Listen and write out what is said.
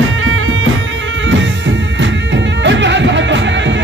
اذبح اذبح اذبح.